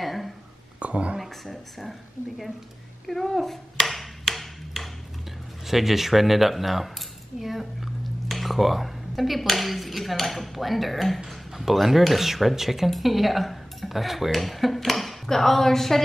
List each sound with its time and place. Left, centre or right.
0.0 s a sound: centre
0.7 s whispering: right
1.2 s speech: centre
3.8 s tick-tock: centre
5.7 s speech: centre